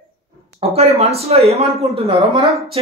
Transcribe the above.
ఒకరి మనసులో ఏమనుకుంటున్నారో మనం.